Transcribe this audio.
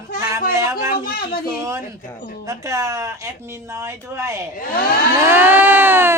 ถามแล้วว่ามีกี่คน แล้วก็แอดมินน้อยด้วย เออ